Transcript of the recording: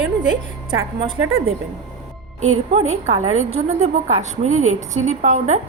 অনুযায়ী চাট মশলাটা দেবেন। এরপরে কালারের জন্য দেবো কাশ্মীরি red chilli powder.